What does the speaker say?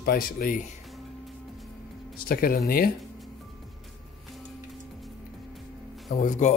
Basically stick it in there, and we've got